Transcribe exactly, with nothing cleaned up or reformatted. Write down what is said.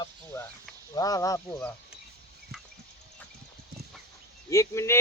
વાહ વાહ પુ વાહ. એક મિનિટ.